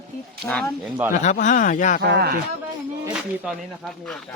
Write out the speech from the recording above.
นั่นเห็นบ่ นะครับย่าก็โอเค FC ตอนนี้นะครับมีโอกาส